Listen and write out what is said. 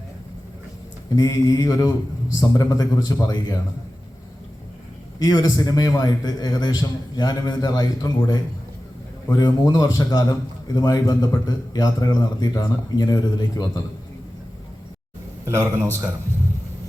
ഇനി ഈ ഒരു സംരംഭത്തെക്കുറിച്ച് പറയുകയാണ്. ഈ ഒരു സിനിമയുമായിട്ട് ഏകദേശം ഞാനും ഇതിന്റെ റൈറ്ററും കൂടെ ഒരു 3 വർഷക്കാലം ഇതുമായി ബന്ധപ്പെട്ട് യാത്രകൾ നടത്തിയിട്ടാണ് ഇങ്ങനെ ഒരു ഇതിലേക്ക് വന്നത്. എല്ലാവർക്കും നമസ്കാരം.